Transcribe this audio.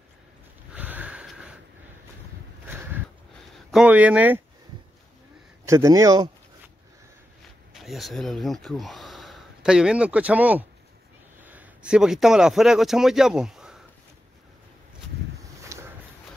¿Cómo viene? Entretenido. Allá se ve la aluvión que hubo. ¿Está lloviendo en Cochamó? Sí, porque estamos afuera de Cochamó ya, po.